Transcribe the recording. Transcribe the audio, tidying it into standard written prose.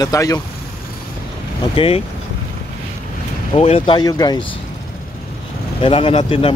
Na tayo. Okay? Uwi na tayo, guys. Kailangan natin na.